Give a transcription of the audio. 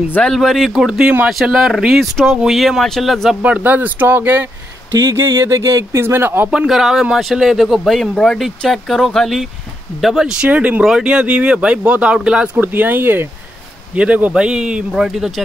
जलबरी कुर्ती माशाल्लाह रीस्टॉक हुई है माशाल्लाह, ज़बरदस्त स्टॉक है, ठीक है। ये देखें एक पीस मैंने ओपन करा हुआ है माशाल्लाह। ये देखो भाई एम्ब्रॉयडरी चेक करो, खाली डबल शेड एम्ब्रॉयडरियाँ दी हुई है भाई, बहुत आउट क्लास कुर्तियाँ ही है। ये देखो भाई एम्ब्रॉयडरी तो चेक।